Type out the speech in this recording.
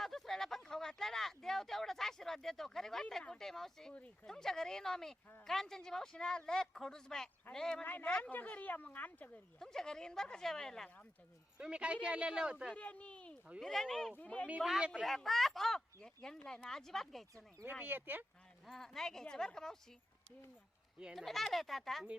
दुसऱ्याला पण खाऊ घातला ना, देव तेवढाच आशीर्वाद देतो. खरी गोष्ट आहे. कुठे मावशी? खरी, खरी. तुमच्या घरी येईन आम्ही. कांचनची मावशी ना लय खडूस बाय, लय म्हणजे लय नाही, आमच्या खडूस. घरी या मग, आमच्या घरी या. तुमच्या घरी येईन बरं का जेवायला. या आमच्या घरी. तुम्ही काय केलेलं होतं? बिर्याणी. अयो, बिर्याणी? मग मी बी येते. बाप रे बाप, ओ, यांना ना अजिबात घ्यायचं नाही. मी बी येते. हा, नाही घ्यायचं बरं का मावशी. येऊन या. येणार. तुम्ही काय येत आता? मी.